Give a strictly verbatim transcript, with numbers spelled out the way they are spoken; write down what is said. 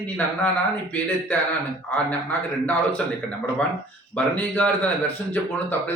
నేను అన్నానా, నీ పేరెత్తానా అని. ఆ నా- నాకు రెండు ఆలోచనలు ఇక్కడ. నెంబర్ వన్, భరణి గారు తన వెర్షన్ చెప్పుకోవడం తప్పలేదు.